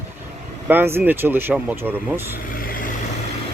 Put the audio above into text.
Benzinle çalışan motorumuz.